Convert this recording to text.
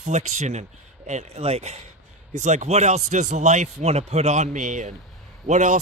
Affliction and like, he's like, what else does life want to put on me? And what else?